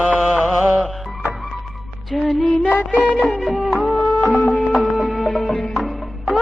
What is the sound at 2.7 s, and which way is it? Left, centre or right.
Music, left.